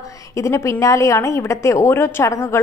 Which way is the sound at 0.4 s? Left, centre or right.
Left.